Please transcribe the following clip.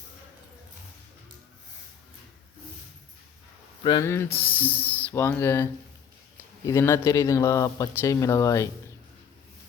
Friends வாங்க, இது என்ன தெரியுதுங்களா? பச்சை மிளகாய்.